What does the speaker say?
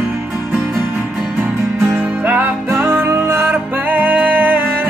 I've done a lot of bad.